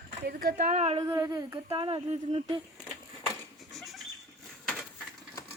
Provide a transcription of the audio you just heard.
எதுக்கத்தாலும் அழுகுறது, எதுக்கத்தாலும் அது இதுன்னுட்டு.